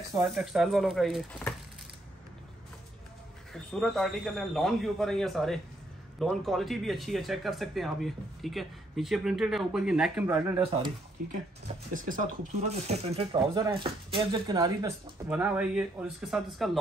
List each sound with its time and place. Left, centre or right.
0.2 s speech: centre
3.5 s speech: centre
11.9 s speech: right; by 16.7 s centre